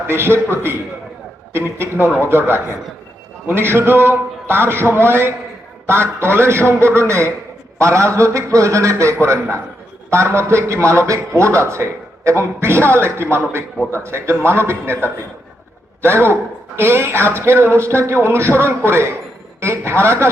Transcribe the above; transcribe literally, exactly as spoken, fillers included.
দেশের প্রতি তিনি তীক্ষ্ণ নজর রাখেন। উনি শুধু তার সময় তার দলের সংগঠনে বা রাজনৈতিক প্রয়োজনে ব্যয় করেন না, তার মধ্যে একটি মানবিক বোধ আছে এবং বিশাল একটি মানবিক বোধ আছে, একজন মানবিক নেতা তিনি। যাই হোক, এই আজকের অনুষ্ঠানটি অনুসরণ করে এই ধারাটা।